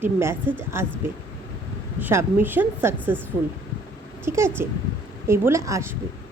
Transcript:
Message আসবে, submission successful, ঠিক আছে, এই বলে আসবে।